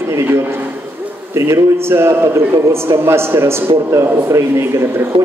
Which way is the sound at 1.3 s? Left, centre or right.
Right.